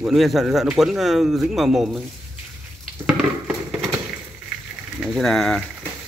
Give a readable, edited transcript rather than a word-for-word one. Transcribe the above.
Vẫn nguyên, sợ nó quấn dính vào mồm. Đấy, thế là.